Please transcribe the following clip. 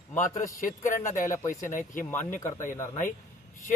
मात्र शेतकऱ्यांना द्यायला पैसे नाहीत हे मान्य करता येणार नाही.